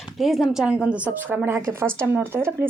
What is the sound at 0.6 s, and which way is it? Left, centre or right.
Speech, centre.